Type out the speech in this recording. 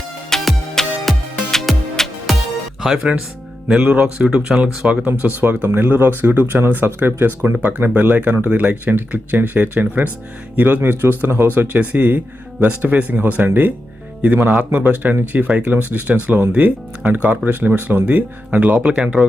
Hi friends, Nellore rocks YouTube ఛానల్కి స్వాగతం, సుస్వాగతం. Nellore racks YouTube channel subscribe చేసుకోండి. పక్కనే బెల్ ఐకాన్ ఉంటుంది, లైక్ చేయండి, క్లిక్ చేయండి, షేర్ చేయండి. ఫ్రెండ్స్, ఈరోజు మీరు చూస్తున్న హౌస్ వచ్చేసి west facing house అండి. ఇది మన ఆత్మూర్ బస్ స్టాండ్ నుంచి 5 కిలోమీటర్స్ డిస్టెన్స్లో ఉంది అండ్ కార్పొరేషన్ లిమిట్స్లో ఉంది. అండ్ లోపలికి ఎంటర్.